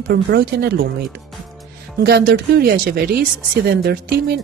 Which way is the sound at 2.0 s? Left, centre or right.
Right.